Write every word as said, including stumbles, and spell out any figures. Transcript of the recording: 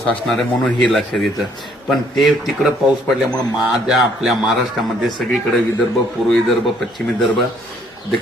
असणार आहे, म्हणून हे लक्षात घ्यायचं. पण ते तिकडं पाऊस पडल्यामुळे माझ्या आपल्या महाराष्ट्रामध्ये सगळीकडे विदर्भ, पूर्व विदर्भ, पश्चिम विदर्भ.